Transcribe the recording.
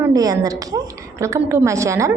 అండి అందరికీ, welcome to my channel.